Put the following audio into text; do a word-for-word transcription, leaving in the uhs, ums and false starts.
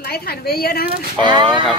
ไลฟ์ถ่ายไปเยอะนะ อ๋อครับ